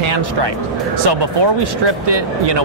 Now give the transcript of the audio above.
Hand striped. So before we stripped it, you know,